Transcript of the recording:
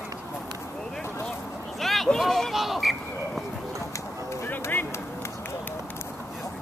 Hold it. Here you go, green.